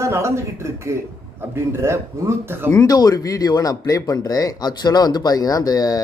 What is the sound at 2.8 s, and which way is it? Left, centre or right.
Speech, left.